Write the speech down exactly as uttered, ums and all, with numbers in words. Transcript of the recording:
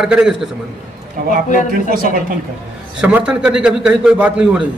करेंगे इसके संबंध में। अब आप लोग किनको समर्थन कर रहे हैं? समर्थन करने की अभी कहीं कोई बात नहीं हो रही है।